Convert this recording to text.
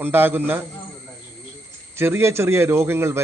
ഉണ്ടാകുന്ന ചെറിയ ചെറിയ രോഗങ്ങൾ.